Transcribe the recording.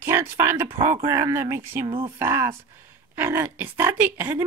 Can't find the program that makes you move fast. And is that the enemy?